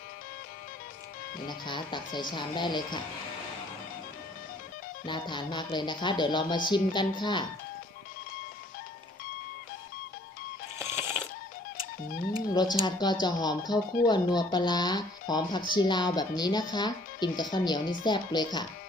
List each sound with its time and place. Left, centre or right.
1.5 s speech: centre
5.0 s speech: centre
10.8 s a sound: centre
12.8 s speech: centre